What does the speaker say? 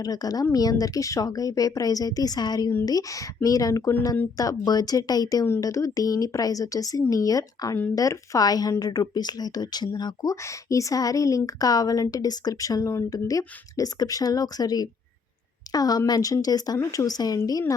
కదా, మీ అందరికీ షాక్ అయిపోయే ప్రైస్ అయితే ఈ శారీ ఉంది. మీరు అనుకున్నంత బడ్జెట్ అయితే ఉండదు. దీని ప్రైస్ వచ్చేసి నియర్ అండర్ 500 రూపీస్లో అయితే వచ్చింది నాకు. ఈ శారీ లింక్ కావాలంటే డిస్క్రిప్షన్లో ఉంటుంది. డిస్క్రిప్షన్లో ఒకసారి మెన్షన్ చేస్తాను, చూసేయండి.